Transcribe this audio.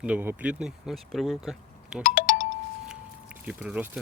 Довгоплідний, ось прививка. Ось. Такі прирости.